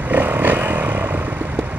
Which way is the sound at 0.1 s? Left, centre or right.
Right.